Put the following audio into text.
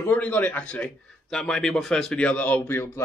I've already got it actually. That might be my first video that I'll be uploading.